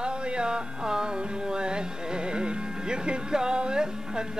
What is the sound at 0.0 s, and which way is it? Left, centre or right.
Music, right.